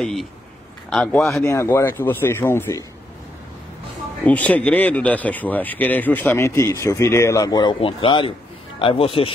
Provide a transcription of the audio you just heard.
Aí. Aguardem agora que vocês vão ver. O segredo dessa churrasqueira é justamente isso. Eu virei ela agora ao contrário. Aí você